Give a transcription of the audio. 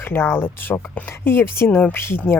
Лялечок. Є всі необхідні.